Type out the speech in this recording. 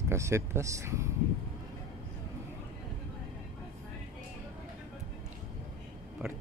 Casetas.